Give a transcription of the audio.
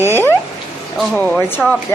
โอ้โห ชอบ